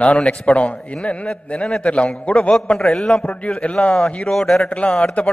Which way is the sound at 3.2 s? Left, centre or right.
Left.